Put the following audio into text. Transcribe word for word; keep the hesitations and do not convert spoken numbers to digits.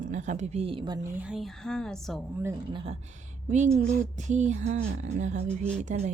นะคะพี่ๆวันนี้ให้ ห้า สอง หนึ่ง นะคะ วิ่งลูดที่ ห้า นะคะพี่ๆท่านใด